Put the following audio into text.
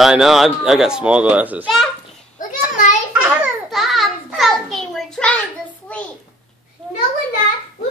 I know, I got small glasses. Look at my Stop talking. We're trying to sleep. No, we're not.